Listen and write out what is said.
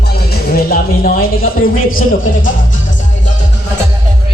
เวลามีน้อยนะครับรีบๆสนุกกันนะครับ